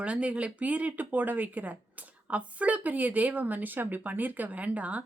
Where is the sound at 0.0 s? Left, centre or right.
Right.